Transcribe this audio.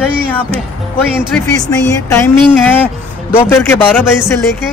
यहाँ पे कोई एंट्री फीस नहीं है। टाइमिंग है दोपहर के 12 बजे से लेके।